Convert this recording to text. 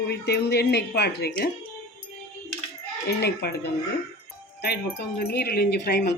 ಇತ್ತೆ ಒಂದು ಎಣ್ಣೆಗೆ ಪಾಡ್ರೆಗ್, ಎಣ್ಣೆಗೆ ಪಾಡ್ದೊಂದು ಐಟ್ ಬೊಕ್ಕ ಒಂದು ನೀರುಳ್ಳಿ ಒಂಜಿ ಫ್ರೈ.